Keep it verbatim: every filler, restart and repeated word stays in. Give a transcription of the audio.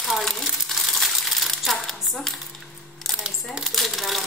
Kolye çakması. Neyse, bu da güzel.